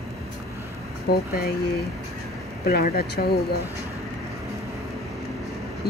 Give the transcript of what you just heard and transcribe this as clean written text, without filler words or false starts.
Hope है ये plant अच्छा होगा।